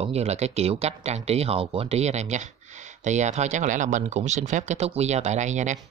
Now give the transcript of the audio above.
Cũng như là cái kiểu cách trang trí hồ của anh Trí anh em nha. Thì thôi chắc có lẽ là mình cũng xin phép kết thúc video tại đây nha anh em.